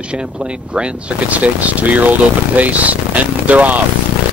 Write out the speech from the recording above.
Champlain Grand Circuit Stakes, 2-year-old open pace, and they're off.